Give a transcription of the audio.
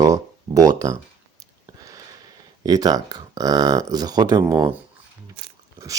До бота. І так, заходимо.